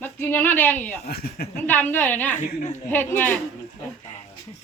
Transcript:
มากินยังหน้าแดงอีกอ่ะทั้งดำด้วยเหรอเนี่ย เผ็ดไง มันเข้าตา